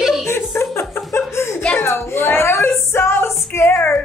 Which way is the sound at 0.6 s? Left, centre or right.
Left.